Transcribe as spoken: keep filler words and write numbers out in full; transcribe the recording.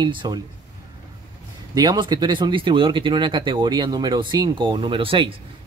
Soles. Digamos que tú eres un distribuidor que tiene una categoría número cinco o número seis.